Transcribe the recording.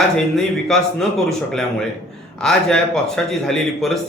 आज यांनी विकास न करू शकल्यामुळे आज या पक्षाची झालेली परिस्थिती.